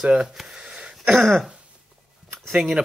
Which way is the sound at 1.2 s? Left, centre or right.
Centre.